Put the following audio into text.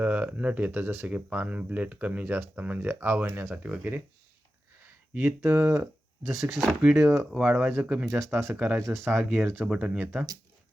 Nut येतं, जसं की पान ब्लेड कमी जास्त म्हणजे आवळण्यासाठी वगैरे. इथं जसं की स्पीड वाढवायचं, कमी जास्त असं करायचं, 6 गिअरचं बटन येतं.